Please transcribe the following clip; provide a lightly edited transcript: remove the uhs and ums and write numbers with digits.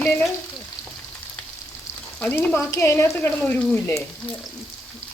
ഇല്ലല്ലോ, അതിനി ബാക്കി അതിനകത്ത് കിടന്ന് ഉരുകൂലേ?